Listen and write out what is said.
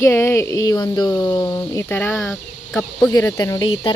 ಈ ಥರ ಕಪ್ಪಗಿರುತ್ತೆ ನೋಡಿ, ಈ ಥರ.